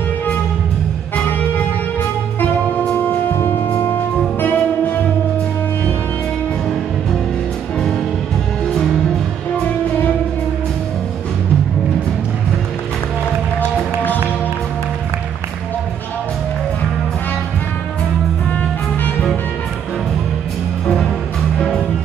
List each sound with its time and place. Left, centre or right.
2.8 s music: left
3.3 s music: left